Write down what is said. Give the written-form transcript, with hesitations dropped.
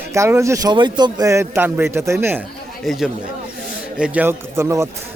কারণ হচ্ছে সবাই তো টানবে এটা, তাই না? এই জন্যই। এই যাই হোক, ধন্যবাদ।